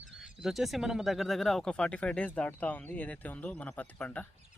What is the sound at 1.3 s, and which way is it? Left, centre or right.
Speech, centre.